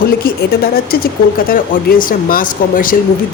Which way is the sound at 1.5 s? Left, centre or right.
Left.